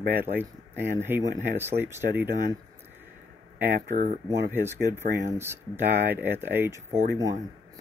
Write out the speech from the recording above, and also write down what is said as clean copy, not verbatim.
Bedley, and he went and had a sleep study done after one of his good friends died at the age of 41.